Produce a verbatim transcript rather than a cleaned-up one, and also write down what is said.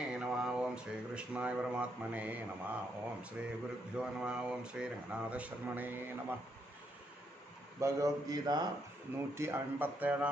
നമ. ഓം ശ്രീകൃഷ്ണായ പരമാത്മനേ നമ. ഓം ശ്രീ ഗുരുഭ്യോ നമ. ഓം ശ്രീ രംഗനാഥ ശർമ്മണേ നമ. ഭഗവത്ഗീത നൂറ്റി അൻപത്തേഴാം.